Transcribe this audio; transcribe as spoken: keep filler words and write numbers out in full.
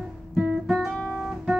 (no speech)